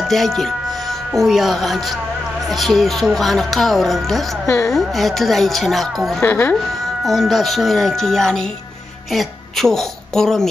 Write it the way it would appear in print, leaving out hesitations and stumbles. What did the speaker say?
Değil. O yağa soğanı kavururduk. Eti de içine koyduk. Ondan sonra ki yani et çok kurumuyor.